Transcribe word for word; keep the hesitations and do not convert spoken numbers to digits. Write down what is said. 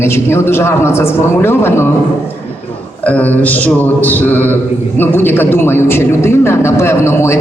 Значить, в нього дуже гарно це сформульовано, е, що от, е, ну, будь-яка думаюча людина на певному.